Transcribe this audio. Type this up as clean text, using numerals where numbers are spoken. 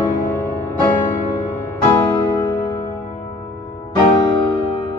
(no speech)